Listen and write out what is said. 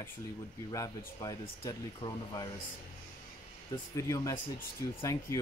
Actually would be ravaged by this deadly coronavirus. This video message to thank you.